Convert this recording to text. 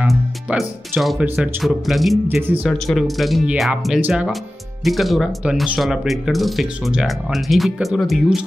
बस जाओ फिर सर्च करो प्लगइन, जैसे सर्च करोगे प्लगइन ये ऐप मिल जाएगा। दिक्कत हो रहा तो अनइंस्टॉल अपडेट कर दो, फिक्स हो जाएगा, और नहीं दिक्कत हो रहा तो यूज़।